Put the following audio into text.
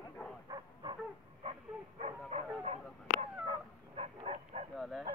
क्या हाल है?